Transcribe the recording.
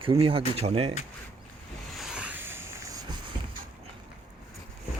교미하기 전에.